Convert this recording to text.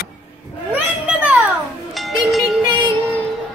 Ring the bell! Ding, ding, ding!